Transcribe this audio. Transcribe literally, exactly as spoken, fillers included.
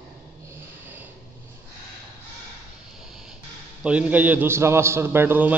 और इनका ये दूसरा मास्टर बेडरूम है।